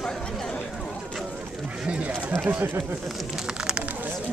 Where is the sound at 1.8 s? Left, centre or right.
Centre.